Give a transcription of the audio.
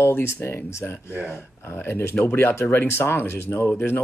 All these things that, and there's nobody out there writing songs. There's no.